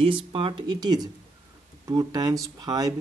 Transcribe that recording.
This part it is 2 times 5.